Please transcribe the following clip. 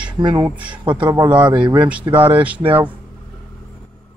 Minutos para trabalhar e vamos tirar este neve.